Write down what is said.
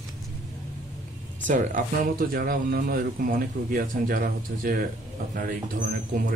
sir, আপনার মতো যারা অন্যান্য এরকম অনেক রোগী আছেন যারা হচ্ছে যে আপনার এই ধরনের কোমরের